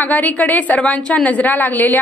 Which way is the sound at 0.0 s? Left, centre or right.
Left.